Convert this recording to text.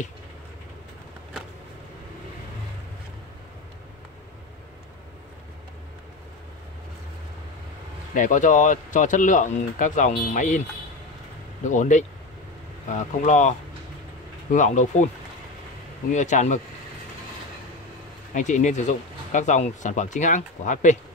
Để có cho chất lượng các dòng máy in được ổn định và không lo hư hỏng đầu phun cũng như tràn mực, anh chị nên sử dụng các dòng sản phẩm chính hãng của HP.